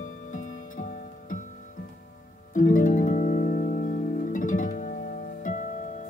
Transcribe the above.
(no speech)